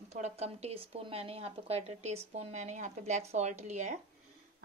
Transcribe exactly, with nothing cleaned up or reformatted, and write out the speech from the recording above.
थोड़ा कम टीस्पून मैंने यहाँ पे, क्वार्टर टी स्पून मैंने यहाँ पे ब्लैक सॉल्ट लिया है।